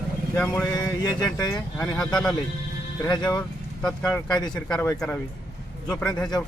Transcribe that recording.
त्यामुळे एजंट आहे आणि हा दलाल आहे, तर ह्याच्यावर तत्काळ कायदेशीर कारवाई करावी. जोपर्यंत ह्याच्यावर.